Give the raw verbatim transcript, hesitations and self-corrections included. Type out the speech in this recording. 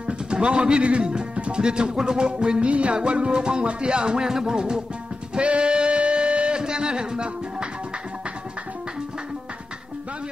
Bãwã bilgri dɩ tɩ kʋdgo we-niya wa loog n wã tɩ yaa wẽng bõo hee tẽng rẽmba.